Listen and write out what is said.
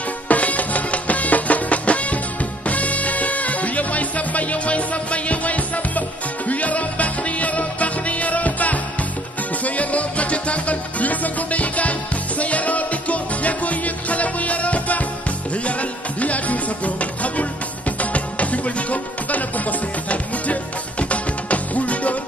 Yow way samba, yow way samba, yow way samba, yoroo baax ni yoroo baax ni yoroo baax. Sa yoroo ba ca tàngal yee sa ko day gaañ, sa yoroo di ko yaa koy yëg xale bu yoroo baax. Yaral yaa jur sa doom xamul, dimbali ko nga la bu ko seetaan mu tee bul door.